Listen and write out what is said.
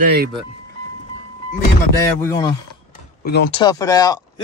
Day, but me and my dad, we're gonna tough it out.